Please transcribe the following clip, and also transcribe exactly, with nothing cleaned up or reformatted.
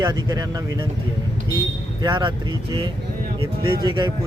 अधिकाऱ्यांना विनंती आहे की त्या रात्रीचे इथले जे काही.